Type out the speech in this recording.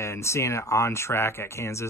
And seeing it on track at Kansas.